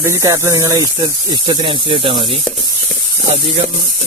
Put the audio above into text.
Carrot നിങ്ങളെ ഇഷ്ടത്തിനനുസരിച്ച് ഇട്ടാൽ മതി. അധികം.